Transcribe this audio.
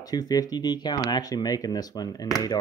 250 decal and actually making this one an